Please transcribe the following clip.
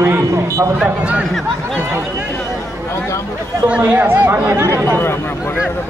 अब तक दोनों ही स्थानीय।